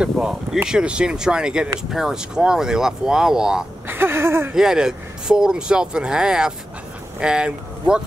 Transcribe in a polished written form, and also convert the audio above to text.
You should have seen him trying to get in his parents' car when they left Wawa. He had to fold himself in half and work.